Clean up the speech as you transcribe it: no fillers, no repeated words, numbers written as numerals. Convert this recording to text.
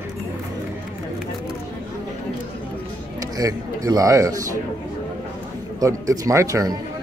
Hey, Elias. Look, it's my turn.